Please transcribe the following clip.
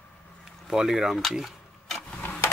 पॉलीग्राम की।